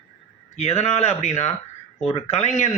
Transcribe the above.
எதனால் அப்படின்னா, ஒரு கலைஞன்.